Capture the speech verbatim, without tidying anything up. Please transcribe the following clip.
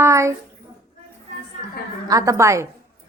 Bye. आता bye.